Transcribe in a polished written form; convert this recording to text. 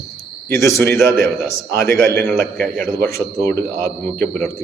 ഇത് സുനിത ദേവദാസ്. ആദ്യകാലങ്ങളിലൊക്കെ ഇടതുപക്ഷത്തോട് ആഭിമുഖ്യം പുലർത്തി.